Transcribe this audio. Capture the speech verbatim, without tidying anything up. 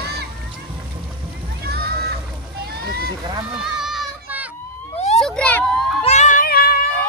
Subscribe.